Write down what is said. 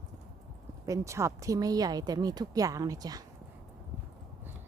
เป็น shop ที่ไม่ใหญ่แต่มีทุกอย่างเลยจ้ะ